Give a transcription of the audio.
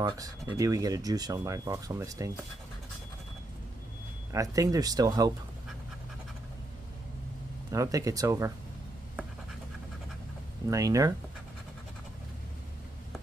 Box. Maybe we get a juice on black box on this thing. I think there's still hope. I don't think it's over. Niner.